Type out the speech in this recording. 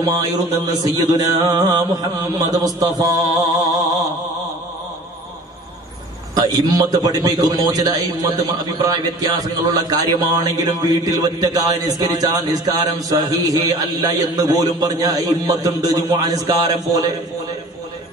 മായിരുന്നെന്ന് സയ്യിദുനാ മുഹമ്മദ് മുസ്തഫ. അയിമ്മത്ത് പഠിപ്പിക്കുന്നു. ചില അയിമ്മത്ത് അഭിപ്രായ വ്യത്യാസങ്ങളുള്ള കാര്യമാണെങ്കിലും വീട്ടിൽ ഒറ്റക്കായി നിസ്കരിച്ച നിസ്കാരം സ്വഹീഹേ അല്ല എന്ന് പോലും പറഞ്ഞ അയിമ്മത്തുണ്ട്, ജുമുഅ നിസ്കാരം പോലെ.